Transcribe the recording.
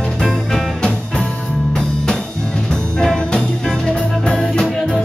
La noche te esperé bajo la lluvia.